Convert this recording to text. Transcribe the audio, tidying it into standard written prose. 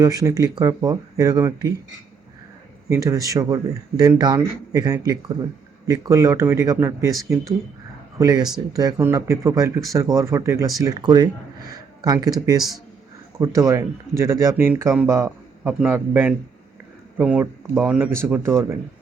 অপশনে ক্লিক করার পর এরকম একটি ইন্টারফেস শো করবে। দেন ডান এখানে ক্লিক করবেন। ক্লিক করলে অটোমেটিক আপনার পেজ কিন্তু খুলে গেছে। তো এখন আপনি profile picture, cover photo এগুলো সিলেক্ট করে কাঙ্ক্ষিত পেজ করতে পারেন, যেটা দিয়ে আপনি ইনকাম বা আপনার ব্র্যান্ড প্রমোট বা অন্য কিছু করতে পারবেন।